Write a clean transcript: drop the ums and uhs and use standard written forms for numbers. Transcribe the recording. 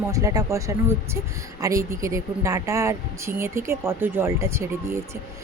মশলাটা কষানো হচ্ছে। আর এইদিকে দেখুন ডাঁটা আর ঝিঙে থেকে কত জলটা ছেড়ে দিয়েছে।